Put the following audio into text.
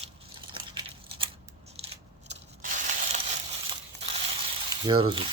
Here is